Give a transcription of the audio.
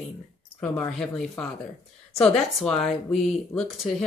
From our Heavenly Father. So that's why we look to Him.